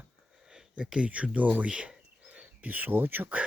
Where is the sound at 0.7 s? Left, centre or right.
Centre.